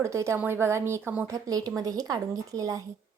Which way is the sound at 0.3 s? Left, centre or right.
Right.